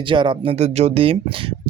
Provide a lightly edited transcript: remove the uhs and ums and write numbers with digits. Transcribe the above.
আর আপনাদের যদি